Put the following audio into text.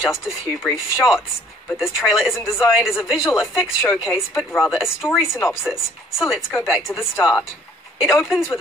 Just a few brief shots. But this trailer isn't designed as a visual effects showcase, but rather a story synopsis. So let's go back to the start. It opens with